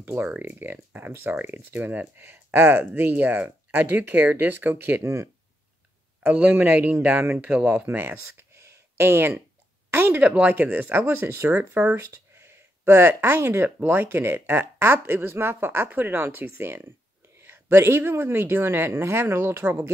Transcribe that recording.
Blurry again. I'm sorry, it's doing that. The I Do Care Disco Kitten Illuminating Diamond Peel Off Mask. And I ended up liking this. I wasn't sure at first, but I ended up liking it. It was my fault. I put it on too thin. But even with me doing that and having a little trouble